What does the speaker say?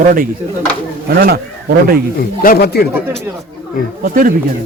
പൊറോട്ടയ്ക്ക് മനോണ പൊറോട്ടയ്ക്ക് പത്തി എടുത്ത്. പത്തെടുപ്പിക്കാൻ.